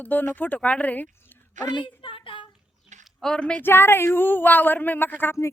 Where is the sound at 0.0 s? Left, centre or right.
Left.